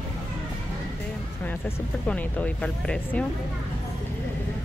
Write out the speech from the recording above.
Se me hace súper bonito y para el precio.